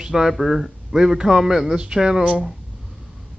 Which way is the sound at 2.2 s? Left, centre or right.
Right.